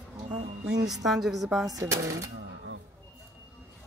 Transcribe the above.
Ha, Hindistan cevizi ben seviyorum. Ha, al.